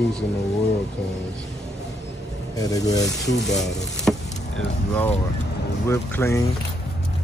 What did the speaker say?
Juice in the world, cuz. Had to grab two bottles. It's Lord. Whipped cream.